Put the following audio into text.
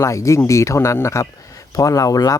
ไหร่ยิ่งดีเท่านั้นนะครับ เพราะเรารับ